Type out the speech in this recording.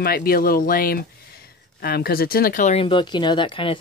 Might be a little lame because it's in the coloring book, you know, that kind of